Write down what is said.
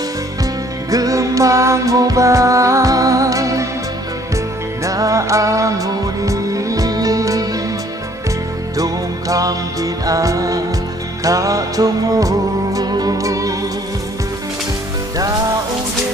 Gimangoba na·a angoni dongkamgen ang ka·tongo. Da·ode.